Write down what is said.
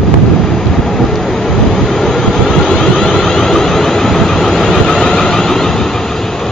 (no speech)